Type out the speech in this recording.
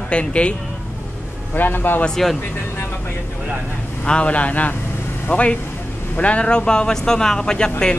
10K? Wala nang bawas yun. Pedal na mapayat yung wala na. Ah, wala na. Okay. Wala na raw bawas to mga kapadyak, 10.